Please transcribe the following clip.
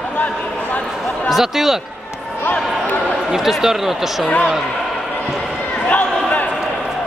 Затылок. Не в ту сторону отошел, ну ладно.